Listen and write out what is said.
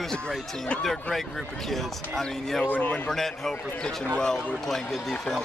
It was a great team. They're a great group of kids. I mean, you know, when Burnett and Hope were pitching well, we were playing good defense.